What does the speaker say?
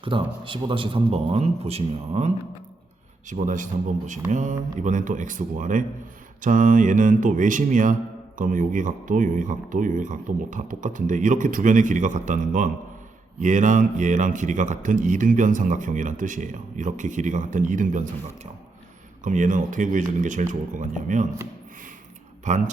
그 다음 15-3번 보시면 15-3번 보시면 이번엔 또 x 구하래. 자, 얘는 또 외심이야. 그러면 여기 각도, 여기 각도, 여기 각도 뭐 다 똑같은데 이렇게 두 변의 길이가 같다는 건 얘랑 얘랑 길이가 같은 이등변 삼각형이란 뜻이에요. 이렇게 길이가 같은 이등변 삼각형. 그럼 얘는 어떻게 구해주는 게 제일 좋을 것 같냐면 반.